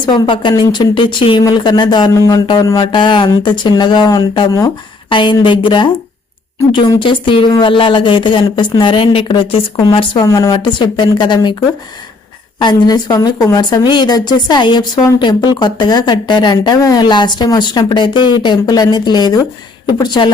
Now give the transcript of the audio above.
స్వామి పక్కన నించుంటే చీమల కన్నా దారుణంగా ఉంటాం అనమాట. అంత చిన్నగా ఉంటాము ఆయన దగ్గర. జూమ్ చేసి తీయడం వల్ల అలాగైతే కనిపిస్తున్నారు. అండ్ ఇక్కడ వచ్చేసి కుమారస్వామి అనమాట. చెప్పాను కదా మీకు, ఆంజనేయ స్వామి, కుమారస్వామి. ఇది వచ్చేసి అయ్యప్ప స్వామి టెంపుల్ కొత్తగా కట్టారంట. లాస్ట్ టైం వచ్చినప్పుడు అయితే ఈ టెంపుల్ అనేది లేదు. ఇప్పుడు చాలా.